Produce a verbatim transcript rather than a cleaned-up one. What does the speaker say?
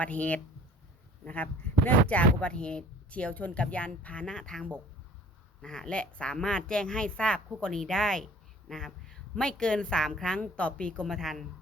ติเหตุ นะครับ เนื่องจากอุบัติเหตุเฉี่ยวชนกับยานพาหนะทางบก นะฮะและสามารถแจ้งให้ทราบคู่กรณีได้นะครับ ไม่เกิน สาม ครั้งต่อปีกรมธรรม์